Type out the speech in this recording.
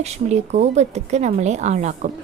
லட்சுமியுடைய கோபத்துக்கு நம்மளை ஆளாக்கும்.